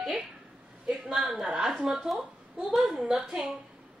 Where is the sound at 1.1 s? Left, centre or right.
Centre.